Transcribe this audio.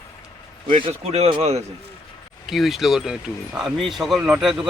ওই একটা স্ক্রুড্রাইভার পাওয়া গেছে। কি হয়েছিল ঘটনা একটু? আমি সকাল 9টায় দোকান।